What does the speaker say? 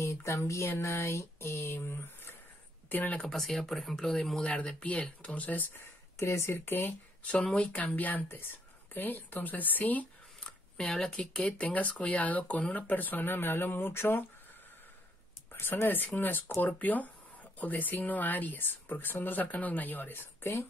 También tienen la capacidad, por ejemplo, de mudar de piel. Entonces, quiere decir que son muy cambiantes, ¿ok? Entonces, sí, me habla aquí que tengas cuidado con una persona, me habla mucho persona de signo Escorpio o de signo Aries, porque son dos arcanos mayores, ¿ok?